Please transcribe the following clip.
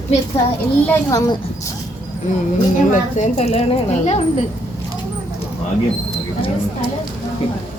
മെത്ത എല്ലാരും വന്ന്. എല്ലാം ഉണ്ട്. ഭാഗ്യം. സ്ഥലം.